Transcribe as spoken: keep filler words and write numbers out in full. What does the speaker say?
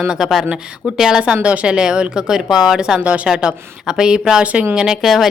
എന്നൊക്കെ പറഞ്ഞ്. കുട്ടികളെ സന്തോഷമല്ലേ, ഓൽക്കൊക്കെ ഒരുപാട് സന്തോഷം കേട്ടോ. അപ്പോൾ ഈ പ്രാവശ്യം ഇങ്ങനെയൊക്കെ.